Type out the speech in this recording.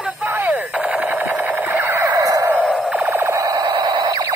Fire!